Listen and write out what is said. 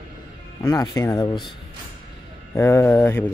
I'm not a fan of those. Here we go.